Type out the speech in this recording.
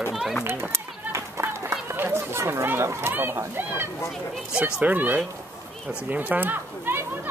In 10 minutes. This one running that far behind. 6:30, right? That's the game time?